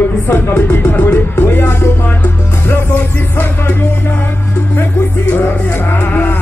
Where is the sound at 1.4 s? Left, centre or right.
Left.